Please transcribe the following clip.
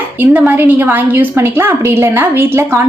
இந்த மாதிரி நீங்க வாங்கி யூஸ் பண்ணிக்கலாம். அப்படி இல்லைன்னா வீட்டில் கார்ன்